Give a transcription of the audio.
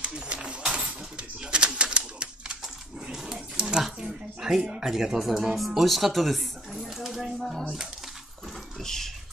あ、はい、ありがとうございます。美味しかったです。ありがとうございます。はい。よし。